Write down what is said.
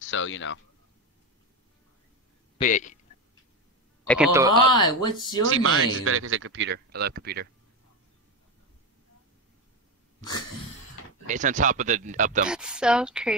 So, you know. But yeah, I can throw it up. Hi, what's your name? See, mine's is better because of computer. I love computer. It's on top of them. That's so creepy.